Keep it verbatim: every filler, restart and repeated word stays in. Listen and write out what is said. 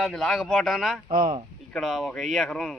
అది లాగపోటానా ఆ. ఇక్కడ ఒక వెయ్యి ఎకరం.